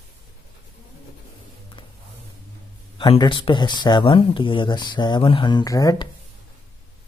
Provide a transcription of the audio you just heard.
Hundreds पे है 7, तो ये हो जाएगा 700।